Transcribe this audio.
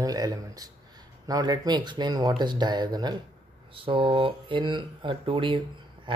Elements. Now let me explain what is diagonal. So in a 2D